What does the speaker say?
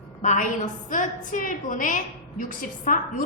마이너스 7분의 64.